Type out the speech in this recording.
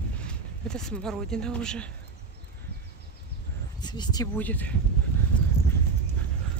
Это смородина уже цвести будет.